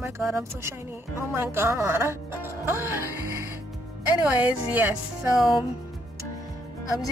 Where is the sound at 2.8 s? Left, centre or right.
Right.